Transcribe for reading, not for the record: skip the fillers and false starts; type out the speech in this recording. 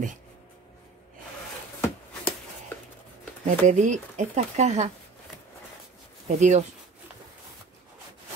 Me pedí estas cajas, pedí dos.